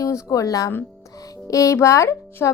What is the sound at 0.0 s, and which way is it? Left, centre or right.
Speech, left.